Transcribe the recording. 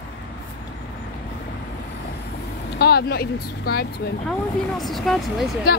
Oh, I've not even subscribed to him. How have you not subscribed to Laser?